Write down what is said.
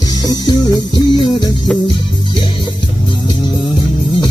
꽃처럼 피어났어.